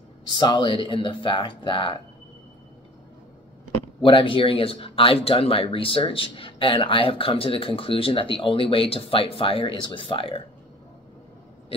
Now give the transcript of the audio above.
Solid in the fact that what I'm hearing is I've done my research and I have come to the conclusion that the only way to fight fire is with fire.